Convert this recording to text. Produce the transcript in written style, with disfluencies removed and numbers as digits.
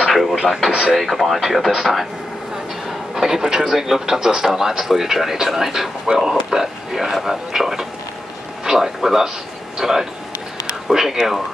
Crew would like to say goodbye to you at this time. Thank you for choosing Lufthansa Star Alliance for your journey tonight. We all hope that you have enjoyed flight with us tonight. Wishing you